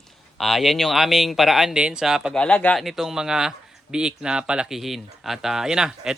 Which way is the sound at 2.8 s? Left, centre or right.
Centre.